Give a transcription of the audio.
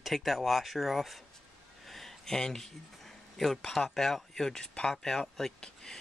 Take that washer off and it would pop out. It would just pop out like.